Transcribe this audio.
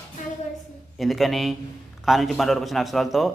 ఎందుకని? కా నుంచి బండి వరకు వచ్చిన అక్షరాలతో.